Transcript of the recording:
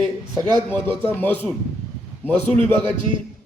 सगळ्यात महत्त्वाचा महसूल विभागाची.